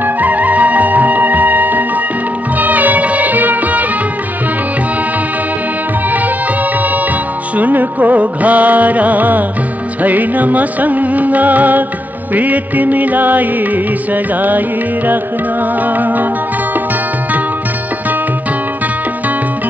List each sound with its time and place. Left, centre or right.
0.0 s music: right
6.0 s music: right
15.6 s music: right